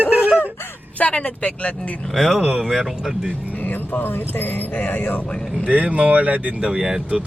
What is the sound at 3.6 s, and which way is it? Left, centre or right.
Music, left.